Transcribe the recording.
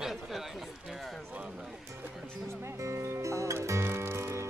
So cute. They're so cute. Oh.